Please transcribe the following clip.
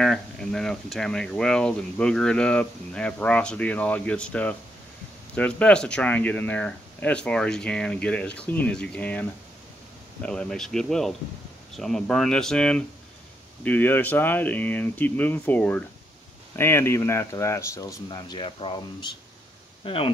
And then it'll contaminate your weld and booger it up and have porosity and all that good stuff. So it's best to try and get in there as far as you can and get it as clean as you can. That way it makes a good weld. So I'm going to burn this in, do the other side, and keep moving forward. And even after that, still sometimes you have problems. When